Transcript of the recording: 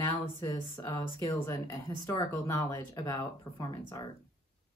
Analysis skills and historical knowledge about performance art.